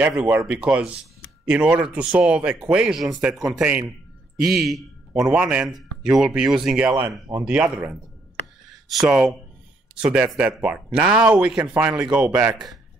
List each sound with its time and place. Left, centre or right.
0.0 s a man's voice: right; by 4.8 s centre
5.3 s speech: centre
5.7 s speech: centre
8.6 s speech: centre